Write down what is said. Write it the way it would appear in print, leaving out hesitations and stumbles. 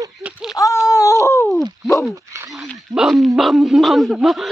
Oh, boom, boom, boom, boom, boom.